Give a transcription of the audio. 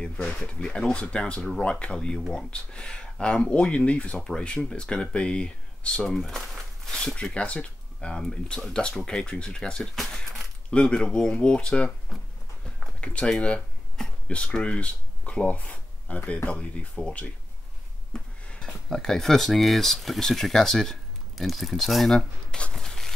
And very effectively, and also down to the right colour you want. All you need for this operation is going to be some citric acid, industrial catering citric acid, a little bit of warm water, a container, your screws, cloth, and a bit of WD-40. Okay, first thing is put your citric acid into the container.